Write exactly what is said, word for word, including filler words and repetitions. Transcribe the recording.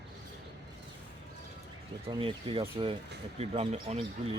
যেহেতু আমি একটি গাছে একটি ড্রামে অনেকগুলি।